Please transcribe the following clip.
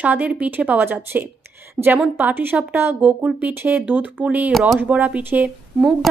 স্বাদের পিঠে পাওয়া যাচ্ছে, যেমন পাটিসাপটা, গোকুল পিঠে, দুধ পুলি, রসবড়া পিঠে, মুগ।